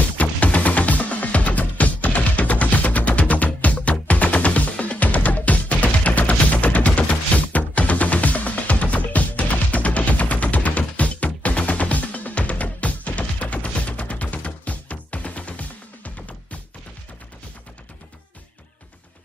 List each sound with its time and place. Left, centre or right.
0.2 s music: left